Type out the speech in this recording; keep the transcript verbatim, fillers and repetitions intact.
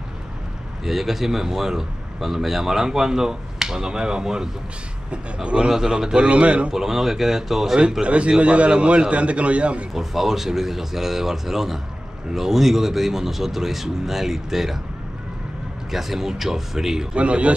Y ayer casi me muero. Cuando me llamarán cuando, cuando me haga muerto. Acuérdate lo que te digo. Por lo menos. Por lo menos que quede esto siempre. A ver, a ver si no llega la muerte antes que nos llamen. Por favor, Servicios Sociales de Barcelona. Lo único que pedimos nosotros es una litera. Que hace mucho frío. Bueno, yo.